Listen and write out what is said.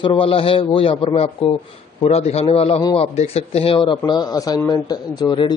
वाला है वो यहाँ पर मैं आपको पूरा दिखाने वाला हूँ, आप देख सकते हैं। और अपना असाइनमेंट जो रेडी।